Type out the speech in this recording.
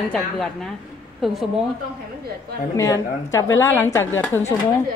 งจากเดือดนะ ครึ่งชั่วโมง ต้องให้มันเดือดก่อน ให้มันเดือด แม่น จับเวลาหลังจากเดือดครึ่งชั่วโมง